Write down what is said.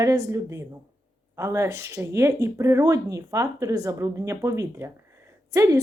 Через людину. Але ще є і природні фактори забруднення повітря. Це